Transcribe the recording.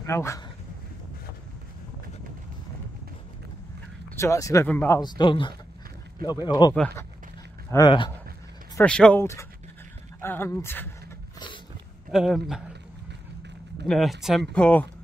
Now. So that's 11 miles done, a little bit over threshold, and in a tempo.